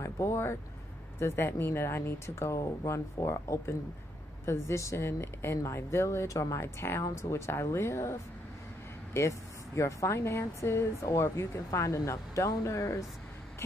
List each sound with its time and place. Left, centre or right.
0.0 s speech: left